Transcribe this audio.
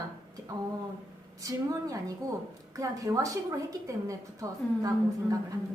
질문이 아니고 그냥 대화식으로 했기 때문에 붙었다고 생각을 합니다.